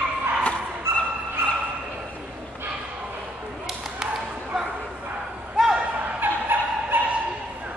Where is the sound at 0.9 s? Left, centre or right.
Right.